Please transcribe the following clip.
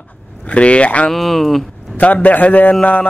Riixan ta dhexdeennana.